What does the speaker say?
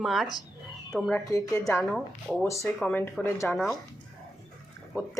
মাছ তোমরা কে কে জানো অবশ্যই কমেন্ট করে জানাও। প্রত্যেক।